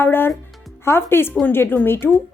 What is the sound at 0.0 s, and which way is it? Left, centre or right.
Music, left.